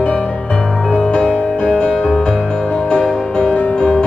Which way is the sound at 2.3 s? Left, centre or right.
Centre.